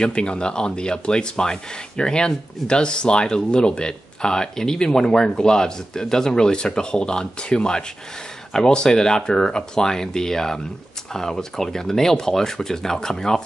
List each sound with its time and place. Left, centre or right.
0.0 s speech: centre